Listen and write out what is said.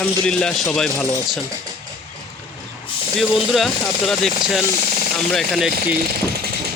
আলহামদুলিল্লাহ সবাই ভালো আছেন। প্রিয় বন্ধুরা, আপনারা দেখছেন আমরা এখানে একটি